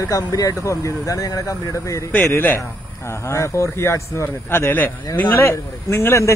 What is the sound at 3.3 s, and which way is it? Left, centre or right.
Speech, left.